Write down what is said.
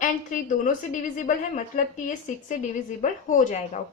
And 3 दोनों से divisible है, मतलब कि ये 6 से डिविजिबल हो जाएगा।